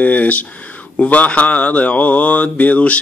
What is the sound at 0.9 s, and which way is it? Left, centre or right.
Mantra, left.